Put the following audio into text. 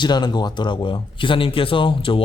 라는 것 같더라고요. 기사님께서.